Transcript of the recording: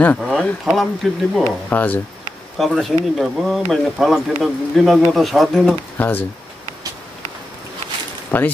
फलाम पिट्ने पो। हजुर। कपडा सिन्ने भए पो मैले फलाम पिट्दा बिना जोता सर्दैन। हजुर। भनेपछि।